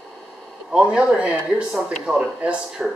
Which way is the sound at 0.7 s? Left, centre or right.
Centre.